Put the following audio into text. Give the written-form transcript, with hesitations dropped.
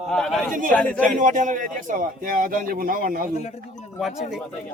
जमीन वाट्याला एक सवा त्या अदान जे नाव अजून. वाचले.